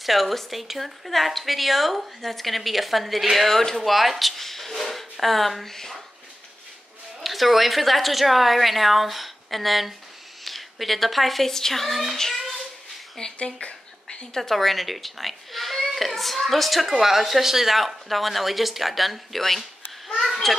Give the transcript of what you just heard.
So stay tuned for that video. That's gonna be a fun video to watch. So we're waiting for that to dry right now. And then we did the pie face challenge. And I think that's all we're gonna do tonight, because those took a while, especially that one that we just got done doing. It took